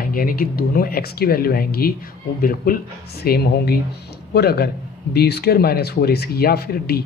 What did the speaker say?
आएंगे, यानी कि दोनों x की वैल्यू आएंगी वो बिल्कुल सेम होंगी। और अगर b square minus 4ac या फिर d।